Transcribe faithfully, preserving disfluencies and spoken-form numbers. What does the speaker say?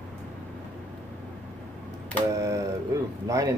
Uh, ooh, nine and